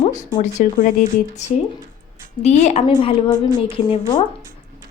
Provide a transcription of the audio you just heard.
মরিচের গুঁড়া দিয়ে দিচ্ছি। দিয়ে আমি ভালোভাবে মেখে নেব।